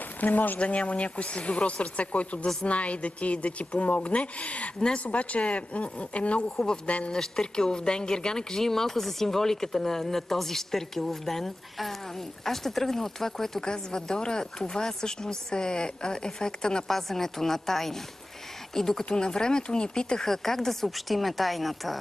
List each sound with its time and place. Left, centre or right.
0.2 s speech: left
0.6 s speech: left
7.1 s speech: centre
16.8 s speech: centre
19.0 s speech: left
20.2 s speech: centre